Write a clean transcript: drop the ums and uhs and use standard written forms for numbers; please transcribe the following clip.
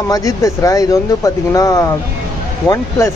மஜித் பேசுகிறேன். இது வந்து பார்த்தீங்கன்னா OnePlus.